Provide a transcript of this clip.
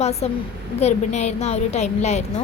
മാസം ഗർഭിണിയായിരുന്ന ആ ഒരു ടൈമിലായിരുന്നു.